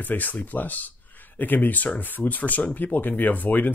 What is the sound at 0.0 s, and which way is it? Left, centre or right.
Speech, left.